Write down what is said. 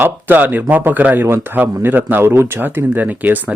ಆಪ್ತ ನಿರ್ಮಾಪಕರಾಗಿರುವಂತಹ ಮುನಿರತ್ನ ಅವರು ಜಾತಿ ನಿಂದನೆ ಕೇಸ್ನಲ್ಲಿ.